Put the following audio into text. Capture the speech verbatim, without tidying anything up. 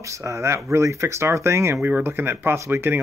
Uh, that really fixed our thing, and we were looking at possibly getting